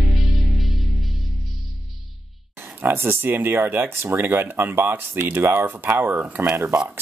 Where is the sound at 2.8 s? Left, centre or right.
Right.